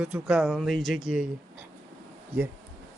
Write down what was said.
YouTube kanalında yiyecek ye ye. Ye.